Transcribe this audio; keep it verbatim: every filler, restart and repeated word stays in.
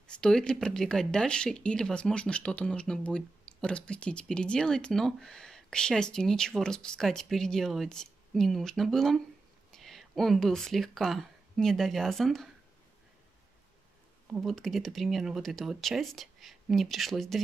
Стоит ли продвигать дальше или, возможно, что-то нужно будет распустить, переделать, но, к счастью, ничего распускать, переделывать не нужно было. Он был слегка недовязан. Вот где-то примерно вот эта вот часть. Мне пришлось довязать.